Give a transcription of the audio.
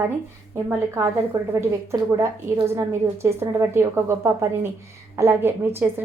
కానీ మిమ్మల్ని కాదనుకున్నటువంటి వ్యక్తులు కూడా ఈ రోజున మీరు చేస్తున్నటువంటి ఒక గొప్ప పనిని, అలాగే మీరు చేస్తున్న.